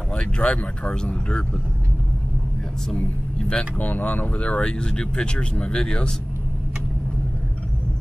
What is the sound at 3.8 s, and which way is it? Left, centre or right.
Speech, left.